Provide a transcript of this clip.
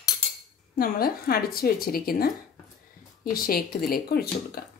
നമ്മൾ അടിച്ചു വെച്ചിരിക്കുന്ന ഈ ഷേക്ക് ഇതിലേക്ക് ഒഴിച്ചു കൊടുക്കാം.